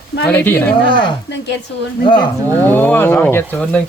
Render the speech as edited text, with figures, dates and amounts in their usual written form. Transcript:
บ้านเลขที่ไหน 170 โอ้270 1